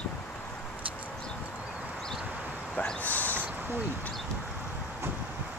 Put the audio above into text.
That is sweet.